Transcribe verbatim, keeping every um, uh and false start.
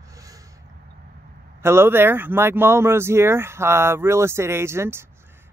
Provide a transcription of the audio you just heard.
Hello there, Mike Malmrose here, uh, real estate agent.